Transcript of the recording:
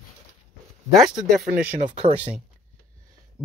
That's the definition of cursing.